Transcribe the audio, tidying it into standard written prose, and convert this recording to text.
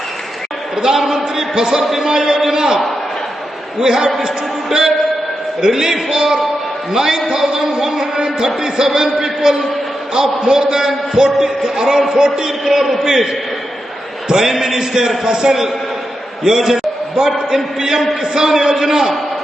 Pradhan Mantri Fasal Bima Yojana, we have distributed relief for 9,137 people of more than 40, around 14 crore rupees. Prime Minister Fasal Yojana. But in PM Kisan Yojana,